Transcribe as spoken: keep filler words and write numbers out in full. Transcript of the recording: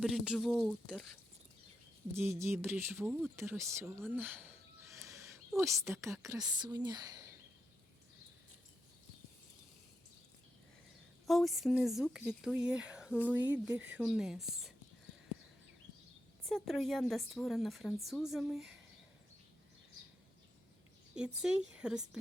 Бріджвоутер. Діді Бріджвоутер, ось вона. Ось така красуня. А ось внизу квітує Луї де Фюнес. Ця троянда створена французами. І цей розплід.